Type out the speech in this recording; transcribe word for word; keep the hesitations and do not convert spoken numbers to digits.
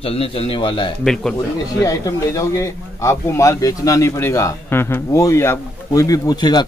चलने चलने वाला है। बिल्कुल। और ऐसी आइटम ले जाओगे आपको माल बेचना नहीं पड़ेगा। हम्म हम्म। वो आप कोई भी पूछेगा।